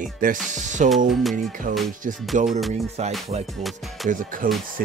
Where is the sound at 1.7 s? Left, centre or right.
Right.